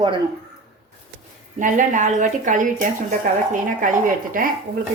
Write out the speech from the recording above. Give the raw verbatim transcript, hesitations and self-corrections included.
போடணும். நல்லா நாலு வாட்டி கழுவிட்டேன். சுண்டைக்காவை க்ளீனாக கழுவி எடுத்துட்டேன். உங்களுக்கு.